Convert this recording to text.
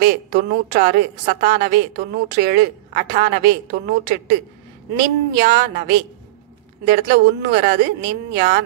96, சதானவே 97, அட்டானவே 98, நின்யானவே. இந்த இடத்துல ஒன்று வராது, நின்யா.